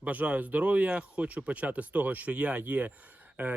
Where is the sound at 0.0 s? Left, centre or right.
Right.